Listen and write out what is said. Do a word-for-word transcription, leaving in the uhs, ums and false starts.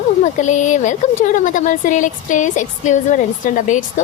மக்களே, welcome to நம்ம Tamil serial express. Exclusive and instant அப்டேட்ஸ்க்கு.